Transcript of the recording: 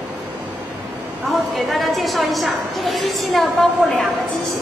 然后给大家介绍一下，这个机器呢包括两个机型。